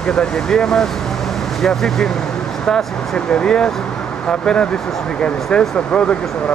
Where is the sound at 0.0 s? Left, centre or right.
Centre.